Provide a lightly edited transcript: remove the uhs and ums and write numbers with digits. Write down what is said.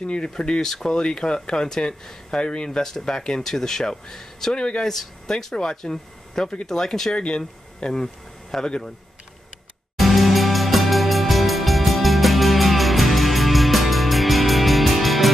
To produce quality content, I reinvest it back into the show. So anyway, guys, thanks for watching. Don't forget to like and share again, and have a good one.